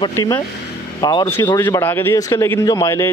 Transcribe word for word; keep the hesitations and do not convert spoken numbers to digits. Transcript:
पट्टी में। पावर उसकी थोड़ी सी बढ़ा के दी है इसके, लेकिन जो माइलेज।